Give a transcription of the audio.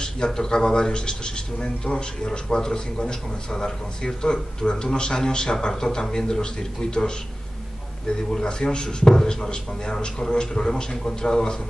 Ya tocaba varios de estos instrumentos y a los 4 o 5 años comenzó a dar conciertos. Durante unos años se apartó también de los circuitos de divulgación, sus padres no respondían a los correos, pero lo hemos encontrado hace